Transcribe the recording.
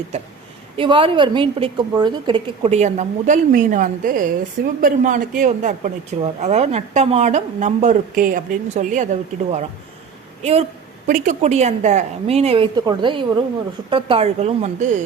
பிடித்தல். இவ்வாறு இவர் மீன் பிடிக்கும் பொழுது கிடைக்கக்கூடிய அந்த முதல் மீனை வந்து சிவபெருமானுக்கே வந்து அர்ப்பணிச்சிருவார். அதாவது நட்டமாடும் நம்பருக்கே அப்படின்னு சொல்லி அதை விட்டுடுவாராம். இவர் பிடிக்கக்கூடிய அந்த மீனை வைத்து கொண்டு இவரும் ஒரு சுற்றத்தாள்களும் வந்து